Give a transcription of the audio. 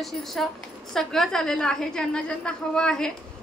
शीर्ष सगळंच आलेलं आहे. ज्यांना ज्यांना हवं आहे.